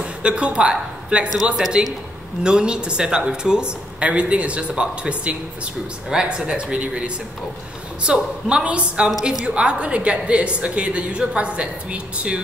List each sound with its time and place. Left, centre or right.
0.0 s a woman's voice: centre